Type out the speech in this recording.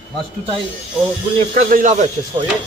Masz tutaj ogólnie w każdej lawecie swojej.